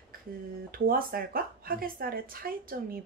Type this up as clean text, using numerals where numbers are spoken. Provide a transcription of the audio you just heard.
그 도화살과 화개살의 차이점이.